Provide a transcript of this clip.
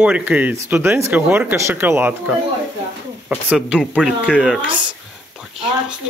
Горький, студентська горька шоколадка. А це дупель кекс. Так, А.